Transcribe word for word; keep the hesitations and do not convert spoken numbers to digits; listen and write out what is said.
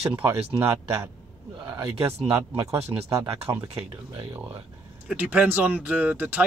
Part is not that. I guess not. My question is not that complicated, right? Or It depends on the, the type.